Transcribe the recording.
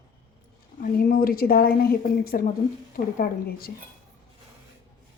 आणि मोहरीची डाळ आहे ना, हे पण मिक्सरमधून थोडी काढून घ्यायची.